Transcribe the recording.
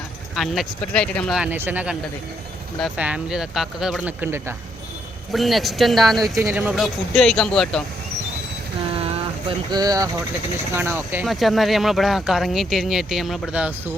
Unexpected ആയിട്ട് നമ്മൾ അന്വേഷണ കണ്ടത്. നമ്മുടെ ഫാമിലി കാക്കൊക്കെ ഇവിടെ നിൽക്കുന്നുണ്ട് കേട്ടോ. ഇവിടെ നെക്സ്റ്റ് എന്താണെന്ന് വെച്ച് കഴിഞ്ഞാൽ നമ്മളിവിടെ ഫുഡ് കഴിക്കാൻ പോകാം കേട്ടോ. അപ്പോൾ നമുക്ക് ഹോട്ടലിൽ ശേഷം കാണാം. ഓക്കെ മച്ചന്മാരെ, നമ്മളിവിടെ കറങ്ങി തിരിഞ്ഞെത്തി നമ്മളിവിടെ.